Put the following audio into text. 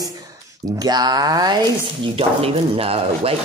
Guys, you don't even know. Wait.